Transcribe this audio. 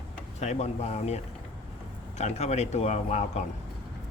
ใช้บอลวาล์วเนี่ย การเข้าไปในตัววาล์วก่อน